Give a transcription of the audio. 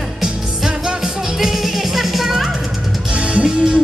Savoir sauter et ça part. Oui.